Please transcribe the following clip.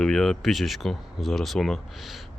Я пічечку, зараз вона.